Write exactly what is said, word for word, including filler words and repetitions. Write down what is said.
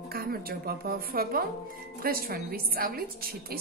გამარჯობა ბავშვებო, დღეს ჩვენ ვისწავლით ჩიტის.